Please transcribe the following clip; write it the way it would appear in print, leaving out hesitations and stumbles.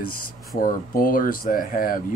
Is for bowlers that have